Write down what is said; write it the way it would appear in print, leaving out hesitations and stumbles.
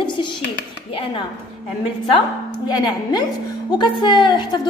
نفس الشيء اللي أنا عملته واللي أنا عملت، وكتحتفظوا.